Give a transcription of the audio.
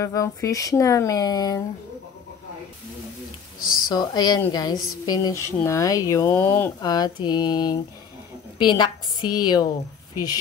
Ang fish namin. So, ayan guys, finish na yung ating pinaksiw fish.